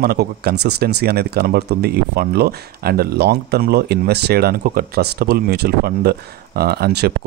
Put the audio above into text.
మనకు ఒక కన్సిస్టెన్సీ అనేది కనబడుతుంది ఈ ఫండ్లో. అండ్ లాంగ్ టర్మ్లో ఇన్వెస్ట్ చేయడానికి ఒక trustable mutual fund అని చెప్పుకో.